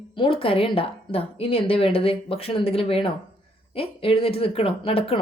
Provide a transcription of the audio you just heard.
മോൾ കരയണ്ട. ഇതാ ഇനി എന്തേ വേണ്ടത്? ഭക്ഷണം എന്തെങ്കിലും വേണോ? എഴുന്നേറ്റ് നിൽക്കണോ? നടക്കണോ?